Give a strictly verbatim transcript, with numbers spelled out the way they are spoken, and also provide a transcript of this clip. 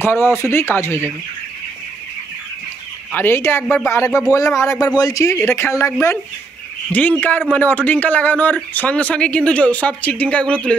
ঘরোয়া ওষুধেই কাজ হয়ে যাবে। আর এইটা একবার আরেকবার বললাম, আর একবার বলছি, এটা খেয়াল রাখবেন, ডিঙ্কার মানে অটো ডিঙ্কার লাগানোর সঙ্গে সঙ্গে কিন্তু সব চিক ডিঙ্কারগুলো তুলে।